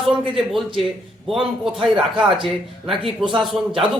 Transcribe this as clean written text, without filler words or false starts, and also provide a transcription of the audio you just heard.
প্রশাসনকে যে বলছে বম কোথায় রাখা আছে, নাকি প্রশাসন জাদু।